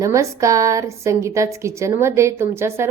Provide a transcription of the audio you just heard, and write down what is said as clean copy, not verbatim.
नमस्कार, संगीताच किचनमध्ये तुमच्या सर्व.